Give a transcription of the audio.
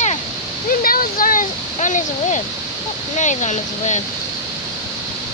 Yeah, that was on his rib. Now he's on his rib.